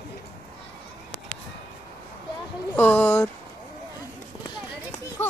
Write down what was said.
और।